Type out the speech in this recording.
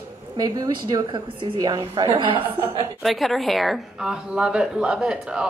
Maybe we should do a cook with Susie on your fried rice. But I cut her hair. Oh, love it, love it. Oh.